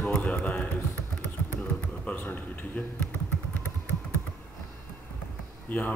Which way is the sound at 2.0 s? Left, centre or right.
Left.